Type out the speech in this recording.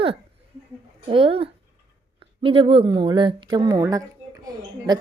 อ เออ มีแต่เบิ่งหมอเลย จังหมอลัก